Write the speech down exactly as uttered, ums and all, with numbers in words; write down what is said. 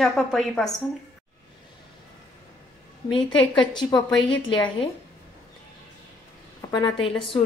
पपईपासून मी इथे कच्ची पपई घेतली आहे. आपण आता हिला सोलू.